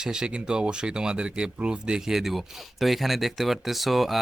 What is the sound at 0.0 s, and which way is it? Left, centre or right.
Speech, centre.